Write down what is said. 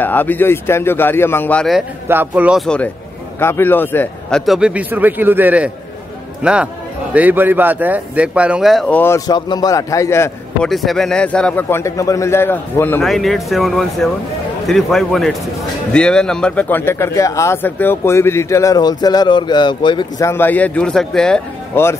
अभी जो इस टाइम जो गाड़ियाँ मंगवा रहे हैं तो आपको लॉस हो रहे हैं, काफ़ी लॉस है। तो अभी 20 रुपये किलो दे रहे हैं ना, तो यही बड़ी बात है, देख पा रहे होंगे। और शॉप नंबर 28 47 है। सर आपका कॉन्टेक्ट नंबर मिल जाएगा? Phone number 9871735186। दिए हुए नंबर पे कांटेक्ट करके आ सकते हो। कोई भी रिटेलर, होलसेलर और कोई भी किसान भाई है जुड़ सकते हैं। और।